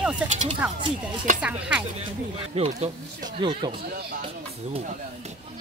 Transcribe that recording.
没有除草剂的一些伤害的一个绿兰。六种植物。